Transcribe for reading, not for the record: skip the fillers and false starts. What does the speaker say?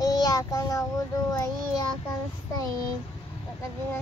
Iyyaka na'budu wa iyyaka nasta'in.